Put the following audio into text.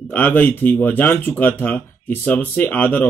आ गई थी। वह जान चुका था कि सबसे आदर।